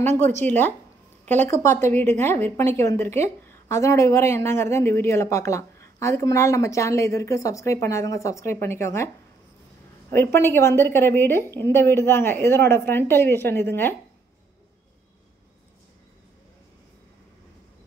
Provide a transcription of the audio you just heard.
கன்னங்குறிச்சியில் கிழக்கு பார்த்த வீடுங்க விற்பனைக்கு வந்திருக்கு. அதனோட விவரம் என்னங்கிறத இந்த வீடியோவில் பார்க்கலாம். அதுக்கு முன்னால் நம்ம சேனலை இது வரைக்கும் சப்ஸ்கிரைப் பண்ணாதவங்க சப்ஸ்கிரைப் பண்ணிக்கோங்க. விற்பனைக்கு வந்திருக்கிற வீடு இந்த வீடு தாங்க. இதனோட ஃப்ரண்ட் எலிவேஷன் இதுங்க.